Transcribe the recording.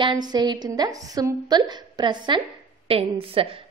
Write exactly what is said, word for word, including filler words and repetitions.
Can say it in the simple present tense.